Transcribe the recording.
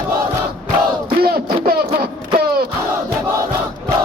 দিয়েছি তো রক্ত।